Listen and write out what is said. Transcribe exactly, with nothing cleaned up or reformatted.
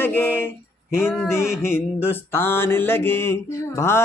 लगे, हिंदी हिंदुस्तान लगे।